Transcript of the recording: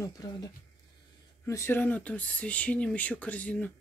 Правда. Но все равно там с освещением еще корзину.